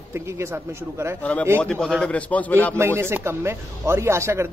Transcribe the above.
Thinking के साथ में शुरू करा है और हमें बहुत ही पॉजिटिव रिस्पॉन्स मिला एक महीने से कम में, और ये आशा करते।